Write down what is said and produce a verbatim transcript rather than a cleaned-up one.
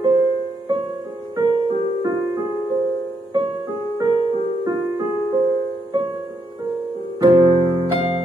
(no speech)